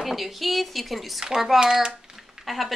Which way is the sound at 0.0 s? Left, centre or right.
Centre.